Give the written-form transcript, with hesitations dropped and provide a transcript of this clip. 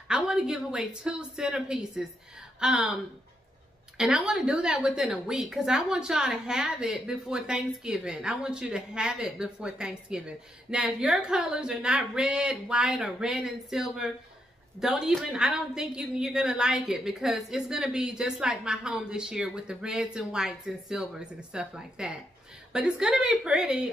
I want to give away 2 centerpieces. And I want to do that within a week because I want y'all to have it before Thanksgiving. I want you to have it before Thanksgiving. Now, if your colors are not red, white, or red and silver, don't even, I don't think you're going to like it because it's going to be just like my home this year with the reds and whites and silvers and stuff like that. But it's going to be pretty.